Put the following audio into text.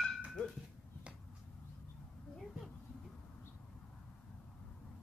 Good.